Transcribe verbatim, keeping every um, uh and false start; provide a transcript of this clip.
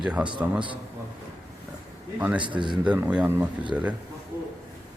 Hastamız anestezinden uyanmak üzere.